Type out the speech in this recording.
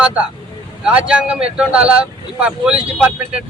తర్వాత రాజ్యాంగం ఎట్లా ఉండాలా, పోలీస్ డిపార్ట్మెంట్.